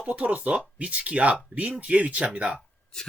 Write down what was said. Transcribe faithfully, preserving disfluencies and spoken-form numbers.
서포터로서 미츠키 앞, 린 뒤에 위치합니다.